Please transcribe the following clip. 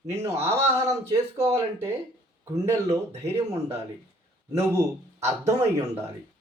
నిన్ను ఆవాహనం చేసుకోవాలంటే గుండెల్లో ధైర్యం ఉండాలి, నువ్వు అర్థమై ఉండాలి.